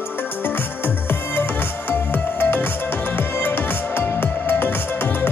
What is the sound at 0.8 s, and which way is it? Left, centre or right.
Music, left.